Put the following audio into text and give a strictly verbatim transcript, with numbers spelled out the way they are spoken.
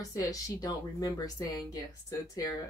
Said she don't remember saying yes to Tara.